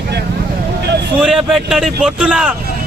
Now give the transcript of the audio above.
సూర్యాపేట నడి బొట్టున.